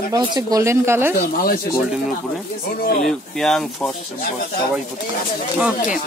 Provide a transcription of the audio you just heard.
হচ্ছে golden colour, গোল্ডেনের উপরে ইয়াং সবাই পড়তে পারবে। ওকে।